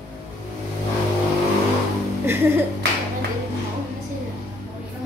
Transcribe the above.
Sila.